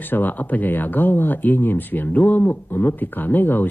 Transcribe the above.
Savā apaļajā galvā ieņēmis vienu domu un nu tik kā negausi.